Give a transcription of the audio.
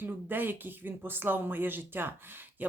Людей, яких Він послав у моє життя. Я